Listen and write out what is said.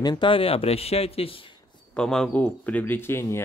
Комментарии, обращайтесь, помогу в приобретении.